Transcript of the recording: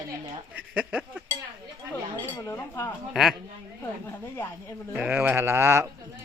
ฮะ เออ ไว้หั่นละ